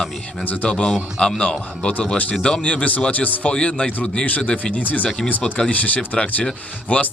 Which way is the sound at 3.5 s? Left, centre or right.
Left.